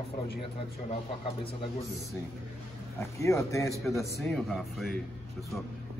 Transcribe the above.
Fraldinha tradicional com a cabeça da gordura. Sim. Aqui, ó, tem esse pedacinho, Rafa, aí, pessoal.